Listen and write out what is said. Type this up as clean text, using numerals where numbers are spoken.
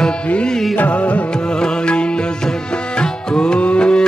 भी आई नजर।